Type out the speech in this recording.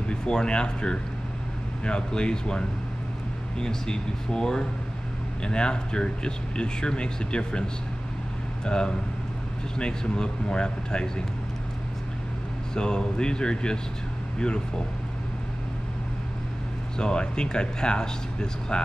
Before and after, I'll glaze one. You can see before and after, it sure makes a difference. Just makes them look more appetizing. So these are just beautiful. So I think I passed this class.